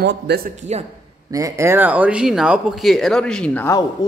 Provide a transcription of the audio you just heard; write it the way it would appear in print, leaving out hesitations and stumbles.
Moto dessa aqui, ó, né? Era original, porque era original.